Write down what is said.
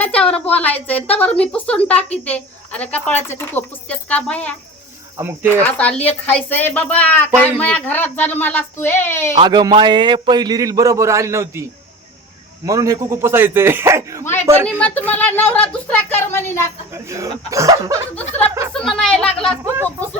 त्याच्यावर बोलायचंय तर मी पुसून टाकीते. अरे, कपाळाचे कुकू पुसतेत का बाया? मग ते असा लेख खायचंय बाबा, काय माया घरात जन्मालास तू ए. अगं माये, पहिली रील बरोबर आली नव्हती म्हणून हे कुकू पुसायचंय. माय गनिमत मला नवरा दुसरा कर म्हणी ना, दुसरा पुस म्हणायला लागला कुकू पुसू.